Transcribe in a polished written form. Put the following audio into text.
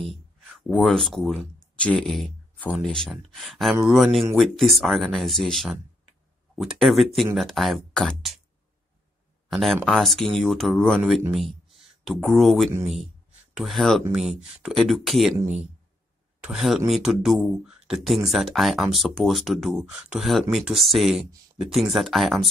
World School JA Foundation. I am running with this organization with everything that I've got. And I am asking you to run with me, to grow with me, to help me, to educate me, to help me to do the things that I am supposed to do, to help me to say the things that I am